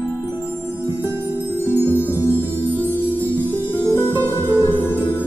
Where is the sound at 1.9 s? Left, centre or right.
Left.